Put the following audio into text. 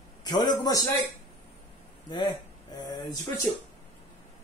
協力もしない。ね、自己中。